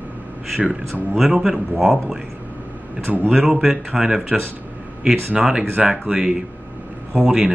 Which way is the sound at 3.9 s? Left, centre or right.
Centre.